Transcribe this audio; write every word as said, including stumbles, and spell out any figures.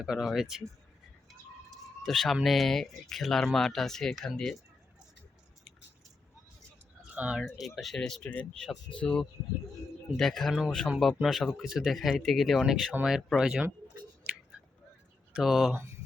করা হয়েছে। তো সামনে খেলার মাঠ আছে এখান দিয়ে, আর এই পাশে রেস্টুরেন্ট। সবকিছু দেখানো সম্ভব না, সবকিছু দেখাইতে গেলে অনেক সময়ের প্রয়োজন। তো।